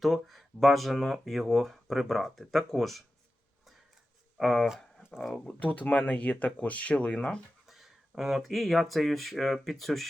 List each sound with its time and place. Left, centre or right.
0.0 s speech: centre
4.4 s speech: centre
5.5 s speech: left
7.7 s speech: centre